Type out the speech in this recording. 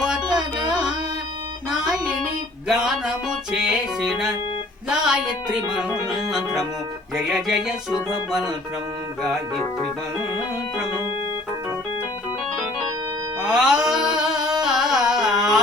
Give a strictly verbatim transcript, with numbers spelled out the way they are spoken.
దేవతగా నాయని గానము చేసిన గాయత్రి మంత్రము జయ జయ శుభ మంత్రము గాయత్రి మంత్రము. ఆ.